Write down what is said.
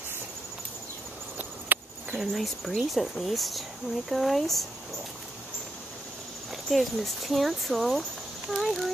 Got a nice breeze at least, right guys? There's Miss Tansel. Hi,